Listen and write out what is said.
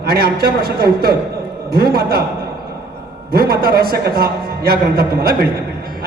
आणि आमच्या प्रश्नाचं उत्तर भूमाता भूमाता रहस्य कथा या ग्रंथात तुम्हाला मिळेल.